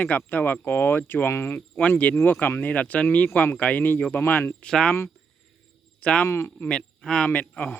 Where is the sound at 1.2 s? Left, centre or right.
Left.